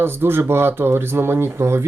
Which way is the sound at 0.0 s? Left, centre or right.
Right.